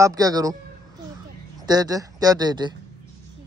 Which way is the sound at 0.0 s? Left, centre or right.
Centre.